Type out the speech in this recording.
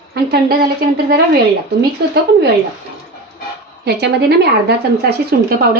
आणि थंड झाल्याच्या नंतर जरा वेळ लागतो, मिक्स होतं पण वेळ लागतो. ह्याच्यामध्ये ना मी अर्धा चमचा अशी सुंठ पावडर.